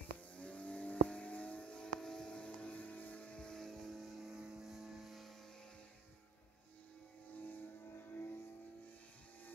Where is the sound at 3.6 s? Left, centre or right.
Centre.